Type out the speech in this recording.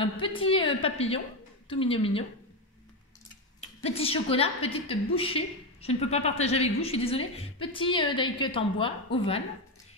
Un petit papillon, tout mignon mignon. Petit chocolat, petite bouchée. Je ne peux pas partager avec vous, je suis désolée. Petit die cut en bois, ovale.